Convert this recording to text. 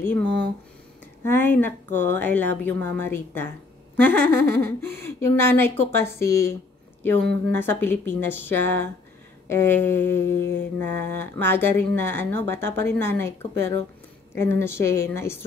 Mo. Ay, nako, I love you, Mama Rita. Yung nanay ko kasi, yung nasa Pilipinas siya, eh, na maaga rin na, ano, bata pa rin nanay ko, pero ano na siya, eh, na.